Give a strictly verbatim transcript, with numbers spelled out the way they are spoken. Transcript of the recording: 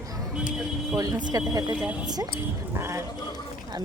Cold drinks খেতে খেতে যাচ্ছে, আর।